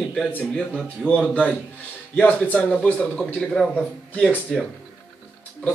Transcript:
5-7 лет на твердой. Я специально быстро в таком телеграфном тексте.